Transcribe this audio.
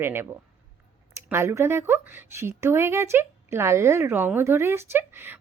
নেব। আলুটা দেখো সিদ্ধ হয়ে গেছে, লাল লাল রঙও ধরে এসছে।